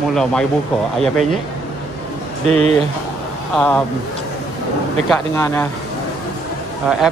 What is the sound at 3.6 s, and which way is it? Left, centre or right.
Speech, centre.